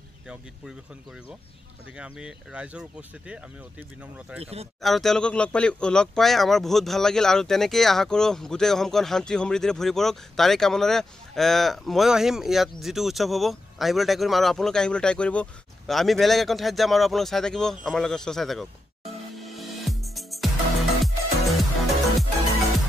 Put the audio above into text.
তেওঁ গীত পৰিৱেশন কৰিব। গতিকে আমি ৰাইজৰ উপস্থিতি আমি অতি বিনম্ৰতাৰে কামনা। আৰু তেওঁলোকক লগ পাই আমাৰ বহুত ভাল লাগিল। আৰু তেনেকেই আশা কৰোঁ গোটেই অসমখন শান্তি সমৃদ্ধিৰে ভৰি পৰক, তাৰে কামনাৰে ময়ো আহিম। ইয়াত যিটো উৎসৱ হ'ব আহিবলৈ ট্ৰাই কৰিম আৰু আপোনালোকে আহিবলৈ ট্ৰাই কৰিব। আমি বেলেগ এখন ঠাইত যাম আৰু আপোনালোক চাই থাকিব, আমাৰ লগত চাই থাকক।